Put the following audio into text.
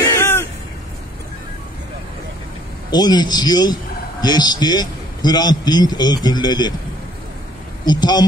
13 yıl geçti Hrant Dink öldürüleli.